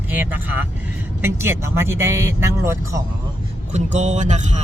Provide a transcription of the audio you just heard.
เทพนะคะ เป็นเกียรติมากๆที่ได้นั่งรถของคุณโก้นะคะ